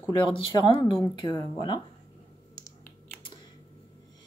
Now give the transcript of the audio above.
Couleurs différentes, donc voilà.